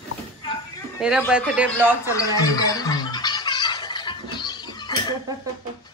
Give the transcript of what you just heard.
मेरा birthday blog चल रहा है इधर।